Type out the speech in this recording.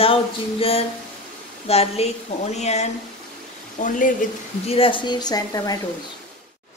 Without ginger, garlic, onion, only with jeera seeds and tomatoes.